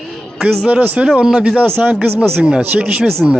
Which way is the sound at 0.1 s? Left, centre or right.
Centre.